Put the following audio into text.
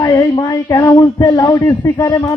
এই mic অ্যানাউন্সের loud স্পিকারের।